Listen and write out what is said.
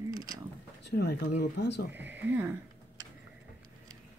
There you go. Sort of like a little puzzle. Yeah.